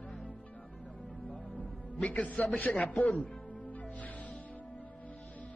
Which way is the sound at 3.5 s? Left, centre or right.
Left.